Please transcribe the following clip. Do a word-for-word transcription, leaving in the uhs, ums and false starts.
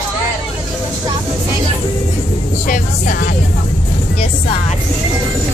Chef sir. Yes sir.